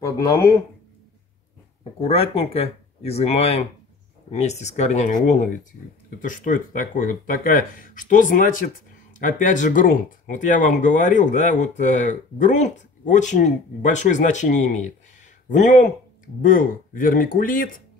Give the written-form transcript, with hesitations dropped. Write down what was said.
По одному аккуратненько изымаем вместе с корнями. Вон ведь, это что это такое? Вот такая, что значит, опять же, грунт? Вот я вам говорил, да, вот грунт очень большое значение имеет. В нем был вермикулит.